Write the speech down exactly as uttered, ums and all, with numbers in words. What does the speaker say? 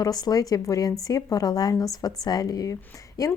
Росли ті бур'янці паралельно з фацелією.